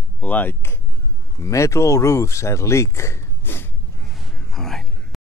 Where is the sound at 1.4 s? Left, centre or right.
Left.